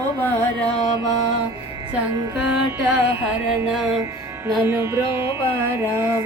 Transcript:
బ్రోవరావా సంకటహరణ నను బ్రోవరావా.